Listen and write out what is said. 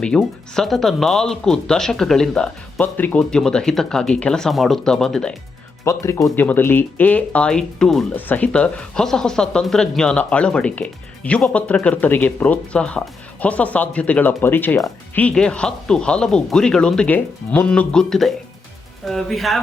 ಸತತ 4 ದಶಕಗಳಿಂದ ಪತ್ರಿಕೋದ್ಯಮದ ಹಿತಕ್ಕಾಗಿ ಕೆಲಸ ಮಾಡುತ್ತಾ ಬಂದಿದೆ. ಪತ್ರಿಕೋದ್ಯಮದಲ್ಲಿ ಎಐ ಟೂಲ್ ಸಹಿತ ಹೊಸ ಹೊಸ ತಂತ್ರಜ್ಞಾನ ಅಳವಡಿಕೆ, ಯುವ ಪತ್ರಕರ್ತರಿಗೆ ಪ್ರೋತ್ಸಾಹ, ಹೊಸ ಸಾಧ್ಯತೆಗಳ ಪರಿಚಯ, ಹೀಗೆ ಹತ್ತು ಹಲವು ಗುರಿಗಳೊಂದಿಗೆ ಮುನ್ನುಗ್ಗುತ್ತಿದೆ. We have.